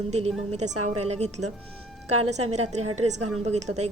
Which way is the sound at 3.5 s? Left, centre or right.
Right.